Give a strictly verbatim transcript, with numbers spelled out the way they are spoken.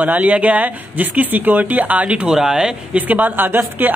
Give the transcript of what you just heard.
बना लिया गया है, जिसकी सिक्योरिटी ऑडिट हो रहा है। इसके बाद अगस्त के।